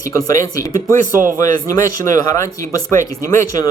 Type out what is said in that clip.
Конференції і підписував з Німеччиною гарантії безпеки, з Німеччиною.